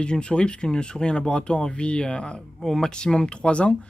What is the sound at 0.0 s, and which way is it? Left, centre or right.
Speech, left.